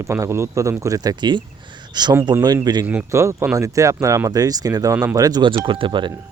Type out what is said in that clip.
পোনাগুলো উৎপাদন করে থাকি। সম্পূর্ণ ইনব্রিডিং মুক্ত পোনা নিতে আপনারা আমাদের স্ক্রিনে দেওয়া নাম্বারে যোগাযোগ করতে পারেন।